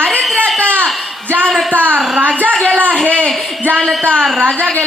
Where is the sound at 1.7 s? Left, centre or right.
Right.